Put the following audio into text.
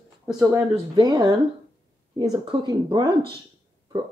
Mr. Landers' van, he ends up cooking brunch for